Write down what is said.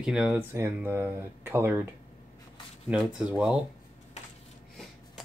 Notes and the colored notes as well.